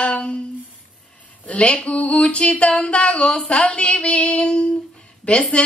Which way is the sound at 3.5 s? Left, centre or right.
Left.